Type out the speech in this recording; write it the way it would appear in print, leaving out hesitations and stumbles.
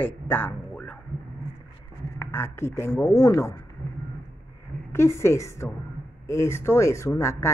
Rectángulo. Aquí tengo uno. ¿Qué es esto? Esto es una